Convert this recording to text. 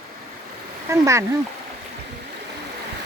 ทางบ้านเฮา